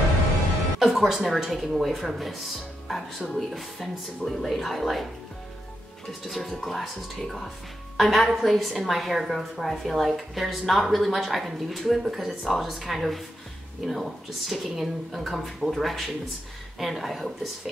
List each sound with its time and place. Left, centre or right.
0.7 s speech: centre
4.2 s speech: centre
6.2 s speech: centre